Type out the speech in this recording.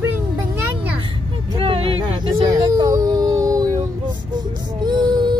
Bring banana. Crying because of the tao. Yung.